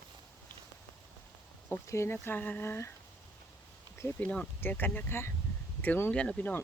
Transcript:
โอเคนะคะ โอเคพี่น้อง เจอกันนะคะ ถึงโรงเรียนแล้วพี่น้อง